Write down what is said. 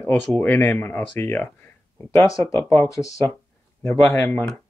Osuu enemmän asiaa kuin tässä tapauksessa ja vähemmän.